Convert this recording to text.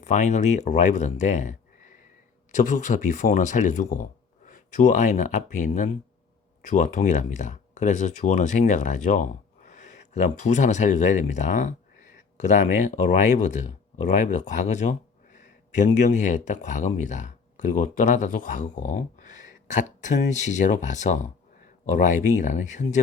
Finally arrived인데 접속사 before는 살려두고 주어 I는 앞에 있는 주어와 동일합니다. 그래서 주어는 생략을 하죠. 그 다음 부사는 살려둬야 됩니다. 그 다음에 arrived, arrived 과거죠. 변경해야 했다 과거입니다. 그리고 떠나다도 과거고 같은 시제로 봐서 arriving이라는 현재.